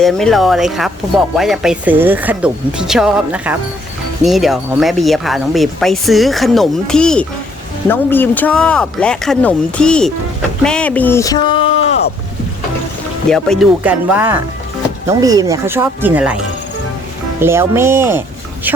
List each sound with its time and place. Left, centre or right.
0.0 s speech: centre
13.3 s speech: centre
17.4 s speech: centre